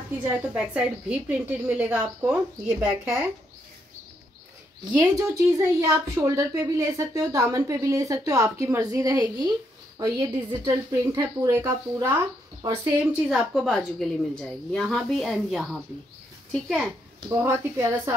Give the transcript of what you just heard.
की जाए तो बैक साइड भी प्रिंटेड मिलेगा आपको। ये बैक है। ये जो चीज़ है ये आप शोल्डर पे भी ले सकते हो, दामन पे भी ले सकते हो, आपकी मर्जी रहेगी। और ये डिजिटल प्रिंट है पूरे का पूरा, और सेम चीज़ आपको बाजू के लिए मिल जाएगी, यहाँ भी एंड यहाँ भी, ठीक है। बहुत ही प्यारा सा।